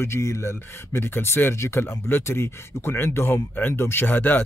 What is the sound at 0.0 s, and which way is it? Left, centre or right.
Speech, left.